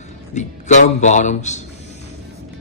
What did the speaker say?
The gum bottoms.